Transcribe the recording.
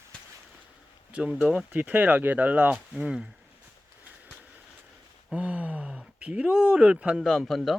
좀 더 디테일하게 해달라. 비료를 판다 안 판다?